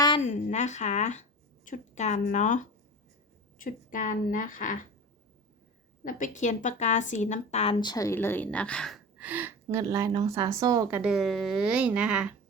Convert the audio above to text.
นนะคะ ชุดกันเนาะ ชุดกันนะคะ แล้วไปเขียนปากกาสีน้ำตาลเฉยเลยนะคะ เงินลายน้องสาโซ่กระเดยนะคะ